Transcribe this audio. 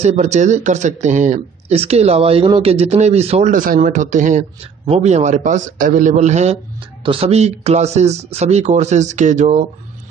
से परचेज कर सकते हैं। इसके अलावा इग्नू के जितने भी सोल्ड असाइनमेंट होते हैं वो भी हमारे पास अवेलेबल हैं। तो सभी क्लासेस, सभी कोर्सेज के जो